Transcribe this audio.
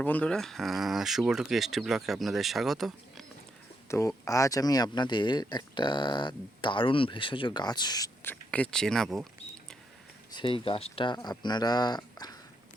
বন্ধুরা, শুভটুকি এসটি ব্লকে আপনাদের স্বাগত। তো আজ আমি আপনাদের একটা দারুণ ভেষজ গাছকে চেনাবো। সেই গাছটা আপনারা